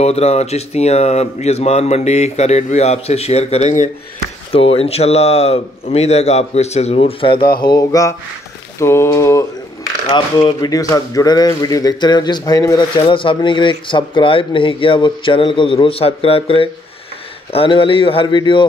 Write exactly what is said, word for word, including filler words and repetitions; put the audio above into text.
लोधरा, चिश्तियाँ, यजमान मंडी का रेट भी आपसे शेयर करेंगे। तो इंशाल्लाह उम्मीद है कि आपको इससे ज़रूर फ़ायदा होगा। तो आप वीडियो के साथ जुड़े रहें, वीडियो देखते रहें। जिस भाई ने मेरा चैनल सब नहीं सब्सक्राइब नहीं किया वो चैनल को ज़रूर सब्सक्राइब करें। आने वाली हर वीडियो।